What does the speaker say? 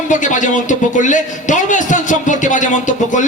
সম্পর্কে বাজে মন্তব্য করলে, ধর্মস্থান সম্পর্কে বাজে মন্তব্য করলে।